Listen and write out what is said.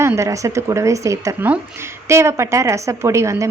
அந்த ரசத்து கூடவே சேர்த்துடணும். தேவைப்பட்ட ரசப்பொடி வந்து.